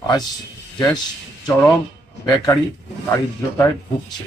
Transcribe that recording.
আজ দেশ চরম বেকারি দারিদ্রতায় ভুগছে।